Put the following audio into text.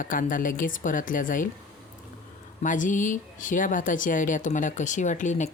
कांदा लगेच परतल्या जाईल. माझी ही शिळ्या भाताची आयडिया तुम्हाला कशी वाटली नक्की.